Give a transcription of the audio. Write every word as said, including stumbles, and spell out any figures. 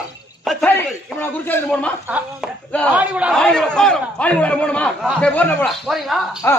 சரி, இப்ப நான் குருச்சேத்திரம் போகணுமா? ஆடிக்குடாரம் போகணுமா? சரி, போறேன், போலாம். போறீங்களா? ஆ.